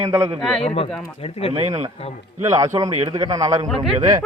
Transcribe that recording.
எந்த அளவுக்கு இருக்குது? இருக்குது, ஆமா. மெயின் இல்லை. இல்லை, அது சொல்ல முடியாது. எடுத்துக்கிட்டா நல்லா இருக்குன்னு சொல்ல முடியாது.